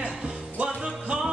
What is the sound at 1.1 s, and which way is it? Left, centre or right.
Music, right.